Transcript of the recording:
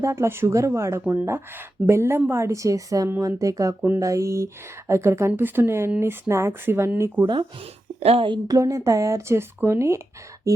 అట్లా షుగర్ వాడకుండా బెల్లం వాడి చేసాము. అంతేకాకుండా ఇక్కడ కనిపిస్తున్న అన్ని స్నాక్స్ ఇవన్నీ కూడా ఇంట్లోనే తయారు చేసుకొని.